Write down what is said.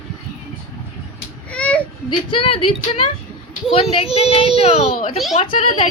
দিচ্ছে না, দিচ্ছে না, ফোন দেখতে নেই তো, ওটা পচারে দেখ।